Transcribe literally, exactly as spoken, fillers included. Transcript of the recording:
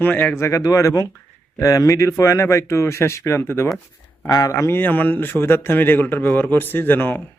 এক জায়গা দেওয়ার এবং মিডিল পয়েন্টে বা একটু শেষ প্রান্তে দেওয়ার। আর আমি আমার সুবিধার্থে আমি রেগুলেটর ব্যবহার করছি যেন।